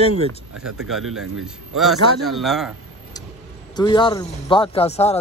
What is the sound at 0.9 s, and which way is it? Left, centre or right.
Speech, centre.